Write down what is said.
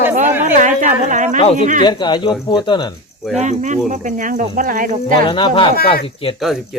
บ่หลายจ้าบ่หลายมา 97ก็อายุปู่ตัวนั้น ไว้อายุ แม่นแม่น ปูน บ่เป็นหยังดอกบ่หลายดอกจ้า มรณภาพ 97 97